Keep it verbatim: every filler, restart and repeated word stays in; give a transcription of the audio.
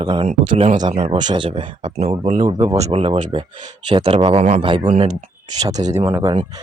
করেন পুতুলের মতো আপনার বস হয়ে যাবে। আপনি উঠ বললে উঠবে, বস বললে বসবে। সে তার বাবা মা ভাই বোনের সাথে যদি মনে করেন।